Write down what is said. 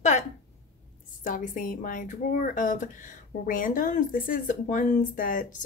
But this is obviously my drawer of randoms. This is ones that